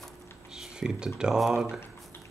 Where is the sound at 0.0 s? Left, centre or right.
Centre.